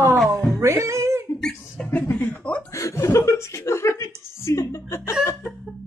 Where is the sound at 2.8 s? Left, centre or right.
Left.